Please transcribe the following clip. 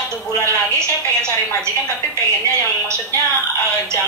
Satu bulan lagi saya pengen cari majikan, tapi pengennya yang maksudnya.